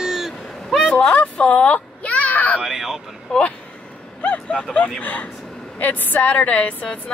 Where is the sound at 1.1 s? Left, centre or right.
Left.